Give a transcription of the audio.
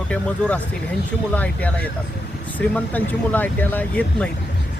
छोटे मजूर असतील, ह्यांची मुलं ITIला येतात. श्रीमंतांची मुलं ITIला येत नाहीत.